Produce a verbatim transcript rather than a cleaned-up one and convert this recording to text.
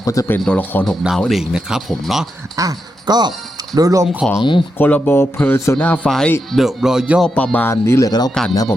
ก็จะเป็นตัวละคร หก ดาวเองนะครับผมเนาะอ่ะก็โดยรวมของ collabo Persona ไฟว์ The Royal ประมาณนี้เลยก็แล้วกันนะผม.